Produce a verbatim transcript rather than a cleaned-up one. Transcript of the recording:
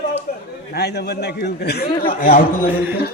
नाही जमत नाही खेळू. आउट झालं.